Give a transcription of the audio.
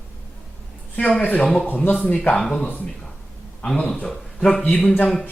수영해서 연못 건넜습니까? 안 건넜습니까? 안 건넜죠. 그럼 이 문장.